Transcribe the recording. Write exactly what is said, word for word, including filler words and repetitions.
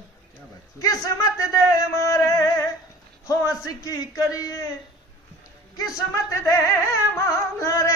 क्या बात। किस्मत दे मारे हो अस की करिए, किस्मत दे मारे।